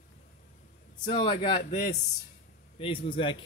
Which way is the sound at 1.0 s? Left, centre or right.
Left.